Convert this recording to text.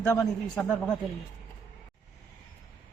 ఈ సందర్భంగా తెలియజేస్తున్నాం.